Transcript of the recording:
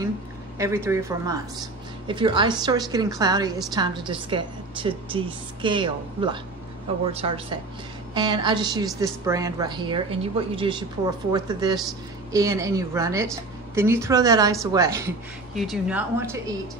Every 3 or 4 months. If your ice starts getting cloudy, it's time to descale. Blah, a word's hard to say. And I just use this brand right here. And what you do is you pour a fourth of this in and you run it. Then you throw that ice away. You do not want to eat.